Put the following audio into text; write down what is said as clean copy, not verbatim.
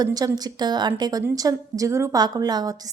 కొంచెం చిక్కగా అంటే కొంచెం జిగురు పాకంలాగా వచ్చేస్తే.